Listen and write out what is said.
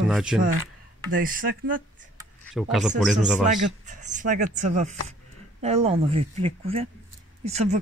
Начин да изсъхнат. Се оказва полезно за вас. Слагат се в нейлонови пликове и се.